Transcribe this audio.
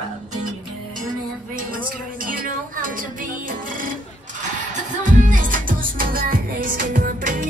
Up in your dirt on everyone's skirt, you know how to be. ¿Dónde están tus modales que no aprendí?